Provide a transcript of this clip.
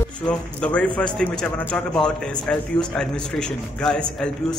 So the very first thing which I want to talk about is LPU's administration. Guys, LPU's